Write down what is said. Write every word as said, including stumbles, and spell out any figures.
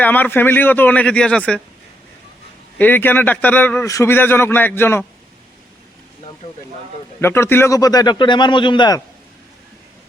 আমার ফ্যামিলিগত অনেক ইতিহাস আছে। এইখানে ডাক্তারের সুবিধাজনক না একজনও। Doctor Tilak Upadhyay, doctor M R Majumdar.